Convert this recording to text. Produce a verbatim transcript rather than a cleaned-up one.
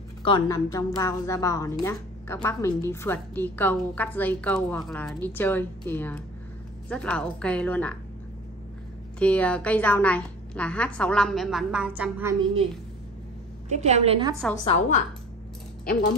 Còn nằm trong bao da bò này nhá. Các bác mình đi phượt, đi câu, cắt dây câu hoặc là đi chơi thì rất là ok luôn ạ. Thì cây dao này là H sáu lăm em bán ba trăm hai mươi nghìn. Tiếp theo em lên H sáu sáu ạ. Em có